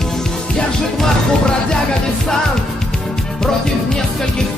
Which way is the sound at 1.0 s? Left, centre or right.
Centre.